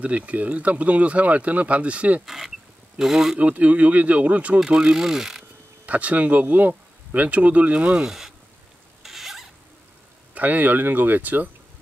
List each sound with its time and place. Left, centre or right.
0.0 s speech: right
2.2 s speech: centre
3.3 s speech: right
4.6 s speech: centre
5.9 s speech: right
9.0 s rodents: centre
10.3 s speech: right